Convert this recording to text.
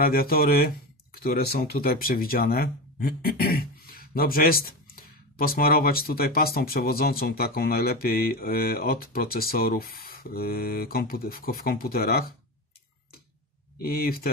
Radiatory, które są tutaj przewidziane. Dobrze jest posmarować tutaj pastą przewodzącą, taką najlepiej od procesorów w komputerach. I wtedy